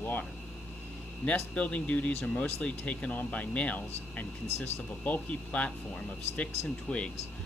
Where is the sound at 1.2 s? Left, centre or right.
Left.